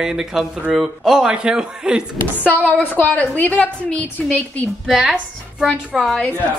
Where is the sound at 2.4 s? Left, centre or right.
Left.